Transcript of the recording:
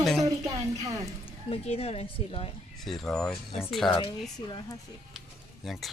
หนึ่ง บริการค่ะ เมื่อกี้เท่าไหร่400 400ยังขาด 400 450 ยัง